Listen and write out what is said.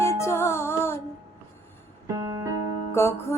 চল। কখন।